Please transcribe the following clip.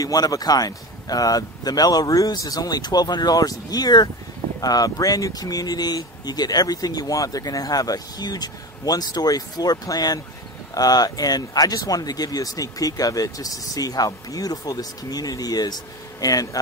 One of a kind. The Mello-Roos is only $1,200 a year. Brand new community. You get everything you want. They're going to have a huge one-story floor plan. And I just wanted to give you a sneak peek of it just to see how beautiful this community is. And